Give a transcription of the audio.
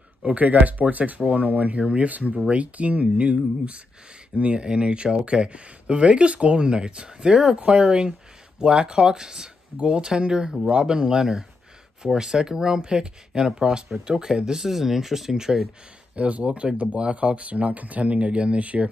Okay, guys, Sports Expert 101 here. We have some breaking news in the NHL. Okay, the Vegas Golden Knights, they're acquiring Blackhawks goaltender Robin Lehner for a second-round pick and a prospect. Okay, this is an interesting trade. It has looked like the Blackhawks are not contending again this year.